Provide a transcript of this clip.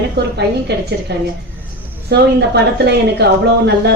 எனக்கு ஒரு பையன் கிடைச்சிருக்காங்க. ஸோ இந்த படத்தில் எனக்கு அவ்வளோ நல்லா.